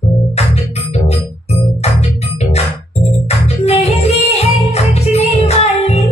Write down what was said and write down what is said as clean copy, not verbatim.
मेहंदी है रचने वाली।